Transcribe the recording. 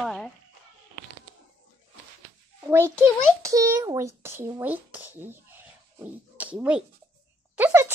Wakey, wakey, wakey, wakey, wakey, wait. There's a